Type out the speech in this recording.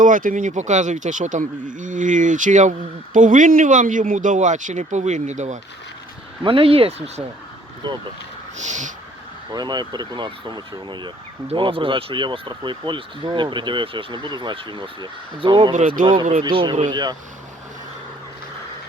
Давайте мені показуйте, що там, і чи я повинен вам йому давати, чи не повинен давати. У мене є усе. Добре. Але я маю переконатися в тому, чи воно є. Можна Добре. сказати, що є у вас страховий поліс, не пред'явивши, я ж не буду знати, чи він у вас є. Так само можна сказати за посвідчення водія.